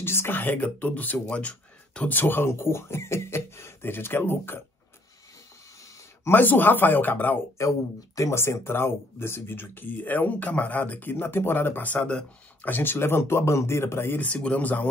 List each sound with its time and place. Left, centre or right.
0.0 s speech: left
2.1 s speech: left
6.2 s speech: left
7.6 s speech: left; by 12.3 s centre
12.6 s speech: left
14.2 s speech: centre